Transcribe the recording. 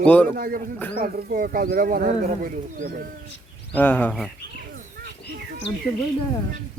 कोण? काजळ्या बाणावर जरा बैल होतो त्या बैल. हां हां हां. आमचे बैल.